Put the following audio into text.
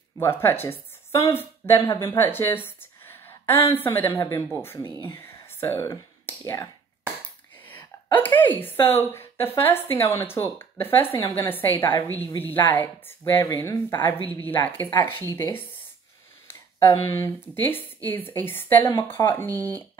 Well, I've purchased. Some of them have been purchased and some of them have been bought for me. So yeah. Okay, so the first thing I want to talk, the first thing I'm going to say that I really, really liked wearing, that I really, really like, is actually this. This is a Stella McCartney.